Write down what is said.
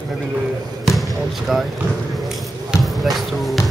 Maybe the old sky next to.